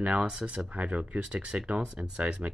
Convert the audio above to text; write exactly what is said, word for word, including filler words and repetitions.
Analysis of hydroacoustic signals and seismic.